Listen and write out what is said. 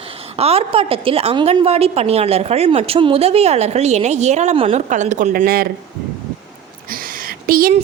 ஆர்ப்பாட்டத்தில் அங்கன்வாடி பணியாளர்கள் மற்றும் உதவியாளர்கள் என ஏராளமானோர் கலந்து கொண்டனர். டிஎன்.